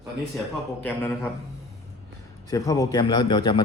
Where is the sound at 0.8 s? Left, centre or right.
Centre.